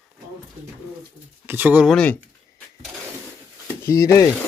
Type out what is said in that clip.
কিছু করবো নি? কি রে?